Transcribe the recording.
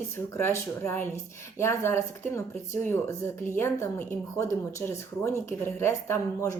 Свою кращу реальність. Я зараз активно працюю з клієнтами, і ми ходимо через хроніки в регрес, там ми можемо.